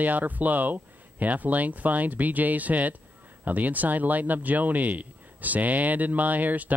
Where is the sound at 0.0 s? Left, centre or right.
Right.